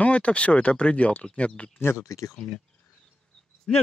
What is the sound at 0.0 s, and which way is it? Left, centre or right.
Speech, left.